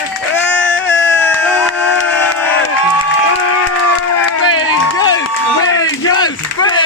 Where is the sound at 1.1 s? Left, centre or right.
Centre.